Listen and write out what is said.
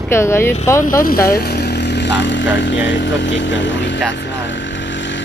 Cờ rồi bón đón đợi. Làm cờ kia có cái cờ luôn đi cha.